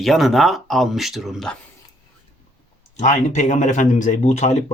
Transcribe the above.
Yanına almıştır onu da. Aynı Peygamber Efendimiz'e Ebu Talip.